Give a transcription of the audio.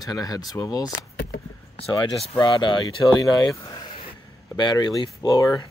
Antenna head swivels. So I just brought a utility knife, a battery leaf blower.